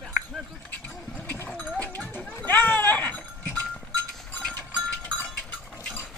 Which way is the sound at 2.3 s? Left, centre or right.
Left.